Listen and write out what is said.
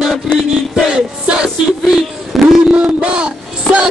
L'impunité, ça suffit. Lumumba, ça.